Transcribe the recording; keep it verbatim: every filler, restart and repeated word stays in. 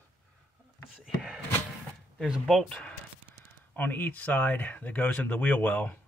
Let's see. There's a bolt on each side that goes into the wheel well.